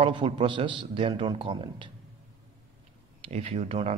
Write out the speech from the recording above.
Follow full process, then don't comment if you don't.